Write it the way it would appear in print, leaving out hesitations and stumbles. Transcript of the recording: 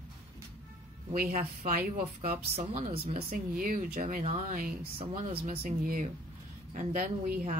We have Five of Cups. Someone is missing you, Gemini. Someone is missing you. And then we have